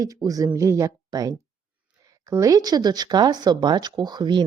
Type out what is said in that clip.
У землі, як пень. Кличе дочка собачку Хвін.